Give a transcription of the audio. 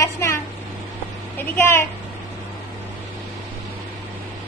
যাস না, এদিকে আয়।